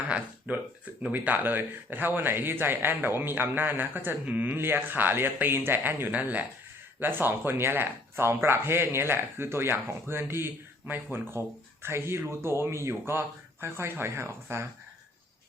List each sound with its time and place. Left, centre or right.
0.5 s a man's voice: centre